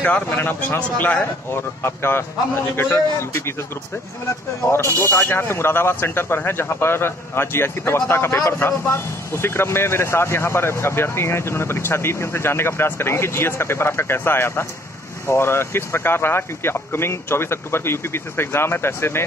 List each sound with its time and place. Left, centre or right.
0.4 s speech: left
1.5 s speech: left
4.8 s speech: left